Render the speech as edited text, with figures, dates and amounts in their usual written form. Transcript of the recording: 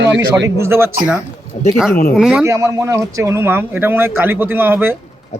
আমি সঠিক বুঝতে পারছি না। দেখে কি মনে হচ্ছে? দেখে আমার মনে হচ্ছে অনুমান এটা মনে হয় কালী প্রতিমা হবে।